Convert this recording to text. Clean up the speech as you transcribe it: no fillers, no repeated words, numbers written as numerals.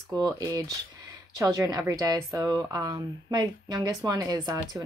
School age children every day. So my youngest one is 2.